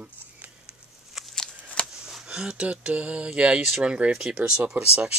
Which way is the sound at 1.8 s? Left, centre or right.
Centre.